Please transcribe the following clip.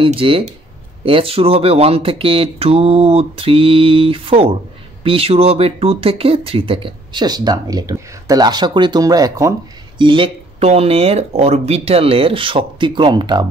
যে এস শুরু হবে 1 থেকে 2 3 4, পি শুরু হবে 2 থেকে 3 থেকে, শেষ, ডান ইলেকট্রন। তাহলে আশা করি তোমরা এখন ইলেকট্রনের অরবিটালের শক্তিক্রমটা।